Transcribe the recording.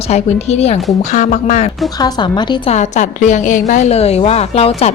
ใช้พื้นที่ได้อย่างคุ้มค่ามากๆ ลูกค้าสามารถที่จะจัดเรียงเองได้เลยว่าเราจัด